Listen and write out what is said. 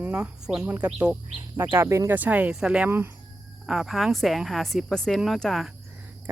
เนาะฝนมันกระตก แล้วก็เบนก็ใช้สแลม พรางแสง50%เนาะจ้ะ